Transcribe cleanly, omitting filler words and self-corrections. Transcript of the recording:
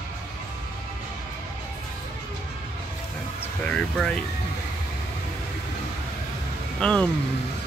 That's very bright.